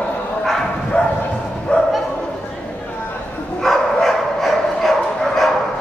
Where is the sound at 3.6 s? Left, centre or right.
Centre.